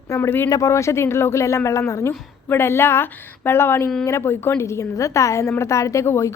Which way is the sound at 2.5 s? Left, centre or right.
Left.